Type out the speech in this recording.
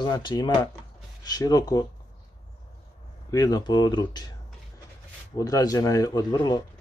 Znači ima široko vidno područje. Odrađena je od vrlo